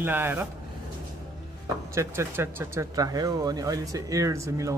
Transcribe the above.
मिलाएर chat chat chat chat chat राख्यो। अनि अहिले चाहिँ एड्स मिलाउनु।